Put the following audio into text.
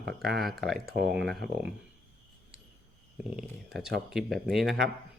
ปากก้ากระไหลทองนะครับผม นี่ถ้าชอบคลิปแบบนี้นะครับ